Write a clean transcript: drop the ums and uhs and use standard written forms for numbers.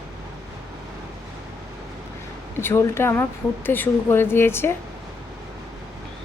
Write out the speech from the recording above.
ঝোলটা আমার ফুটতে শুরু করে দিয়েছে।